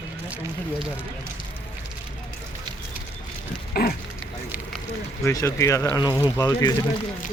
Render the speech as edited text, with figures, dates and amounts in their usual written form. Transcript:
જોઈ શકીએ આનો શું ભાવ થયો છે.